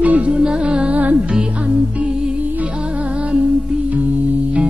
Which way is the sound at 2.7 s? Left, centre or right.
Right.